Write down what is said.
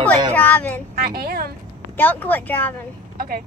Quit driving. I am. Don't quit driving. Okay.